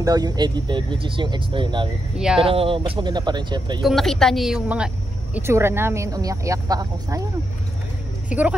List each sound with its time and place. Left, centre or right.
0.0 s a woman's voice: centre
2.1 s speech: centre
2.4 s a woman's voice: centre
3.8 s a woman's voice: centre
8.3 s speech: centre